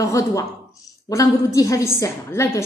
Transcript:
غدوه، ولا نقولوا دي هذه السهلة. لا.